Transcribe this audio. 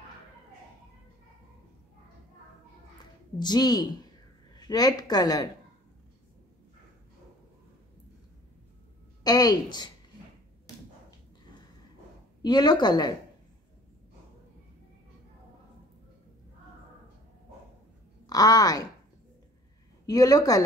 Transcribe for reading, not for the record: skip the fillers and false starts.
G, red color. H, yellow color. I, yellow color.